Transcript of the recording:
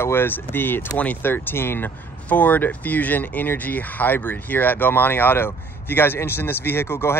That was the 2013 Ford Fusion Energi Hybrid here at Belmonte Auto. If you guys are interested in this vehicle, go ahead.